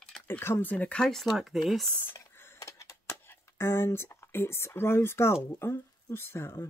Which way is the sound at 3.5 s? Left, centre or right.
Left.